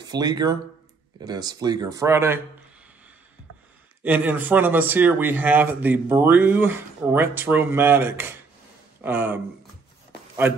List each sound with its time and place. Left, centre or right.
0.0 s speech: centre
4.0 s speech: centre